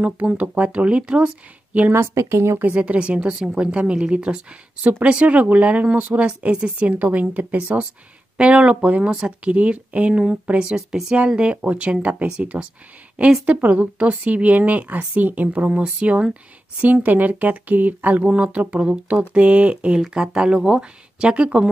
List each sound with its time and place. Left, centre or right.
0.4 s speech: right
2.1 s speech: right
2.6 s speech: right
6.2 s speech: centre
6.8 s speech: right
10.6 s speech: centre
11.5 s speech: right
13.5 s speech: right
15.8 s speech: right